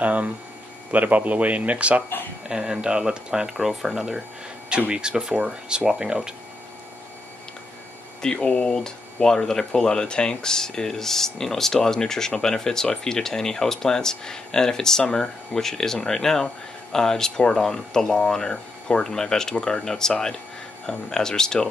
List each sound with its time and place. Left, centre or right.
0.0 s a man's voice: right
2.4 s speech: centre
8.2 s speech: centre